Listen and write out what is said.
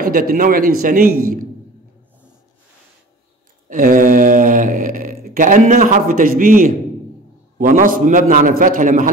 وحدة النوع الإنساني. كأن حرف تشبيه ونصب مبني على الفتح لا محل.